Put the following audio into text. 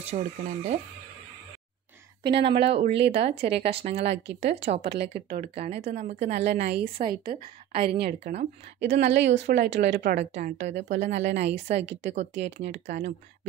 ഒഴിച്ച് കൊടുക്കുന്നുണ്ട്. പിന്നെ നമ്മൾ ഉള്ളി ഇതാ ചെറിയ കഷ്ണങ്ങളാക്കിയിട്ട് ചോപ്പറിലേക്ക് ഇട്ട് കൊടുക്കുകയാണ്. ഇത് നമുക്ക് നല്ല നൈസായിട്ട് അരിഞ്ഞെടുക്കണം. ഇത് നല്ല യൂസ്ഫുൾ ആയിട്ടുള്ളൊരു പ്രോഡക്റ്റാണ് കേട്ടോ. ഇതേപോലെ നല്ല നൈസാക്കിയിട്ട് കൊത്തി അരിഞ്ഞെടുക്കാനും.